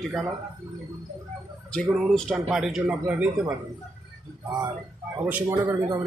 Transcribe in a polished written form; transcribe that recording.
Colour, যে কোনো অনুষ্ঠান পার্টির জন্য আপনারা নিতে পারবেন। আর অবশ্যই মনে করেন কিন্তু।